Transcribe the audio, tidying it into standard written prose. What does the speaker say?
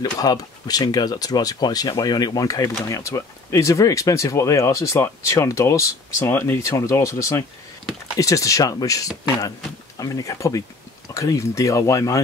Little hub, which then goes up to the Raspberry Pi, so that way you only got one cable going up to it. These are very expensive what they are, so it's like $200, something like that, nearly $200 for this thing. It's just a shunt, which, you know, I mean, I could even DIY my own.